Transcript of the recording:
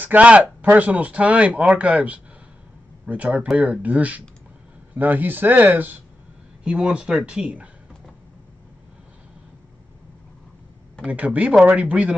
Scott, Personals Time Archives, Retired Player Edition. Now he says he wants 13. And Khabib already breathing.